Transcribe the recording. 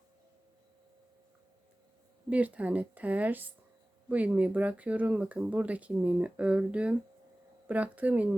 Bir tane ters. Bu ilmeği bırakıyorum. Bakın buradaki ilmeğimi ördüm. Bıraktığım ilmeği